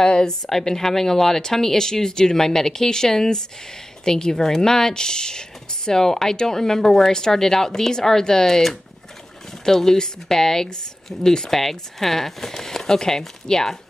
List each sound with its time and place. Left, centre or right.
0.0 s speech: left
9.7 s speech: centre